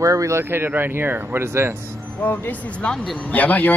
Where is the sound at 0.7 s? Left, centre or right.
Right.